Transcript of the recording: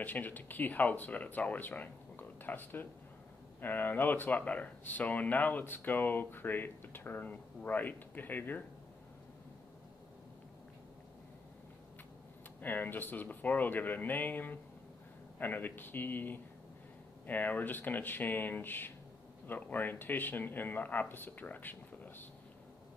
Change it to key held so that it's always running. We'll go test it, and that looks a lot better. So now let's go create the turn right behavior. And just as before, we'll give it a name, enter the key, and we're just going to change the orientation in the opposite direction for this.